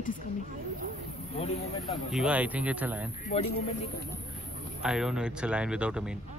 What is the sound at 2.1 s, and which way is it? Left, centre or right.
Speech, centre.